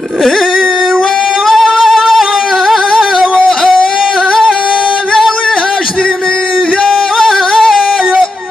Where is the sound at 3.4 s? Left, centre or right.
Centre.